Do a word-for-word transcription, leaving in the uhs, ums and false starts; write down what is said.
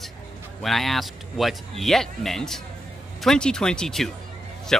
When I asked what yet meant, twenty twenty-two. So.